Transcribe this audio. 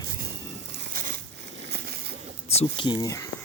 Цукіні.